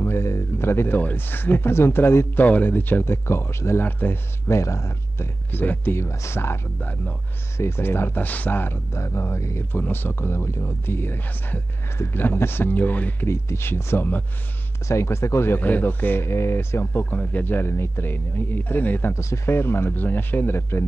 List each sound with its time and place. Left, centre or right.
0.0 s speech: left
4.5 s speech: left
5.9 s speech: left
6.8 s a man's voice: left
7.5 s speech: left
8.9 s speech: left
9.7 s a man's voice: left
13.3 s speech: left
14.9 s speech: left
15.6 s speech: left
17.0 s a man's voice: left
19.1 s speech: left